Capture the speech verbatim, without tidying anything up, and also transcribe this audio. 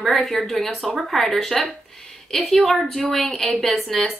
If you're doing a sole proprietorship. If you are doing a business,